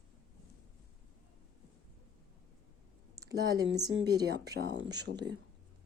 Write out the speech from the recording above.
Lalemizin bir yaprağı olmuş oluyor.